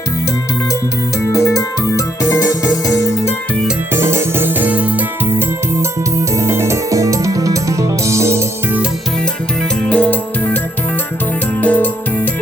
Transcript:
(no speech)